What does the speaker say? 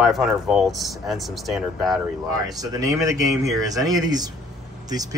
500 volts and some standard battery lugs. All right, so the name of the game here is any of these